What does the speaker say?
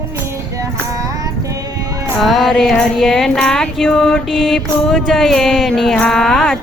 નિજ હાથે. અરે હરિયે નાખ્યું ટીપું જયેની હાથ.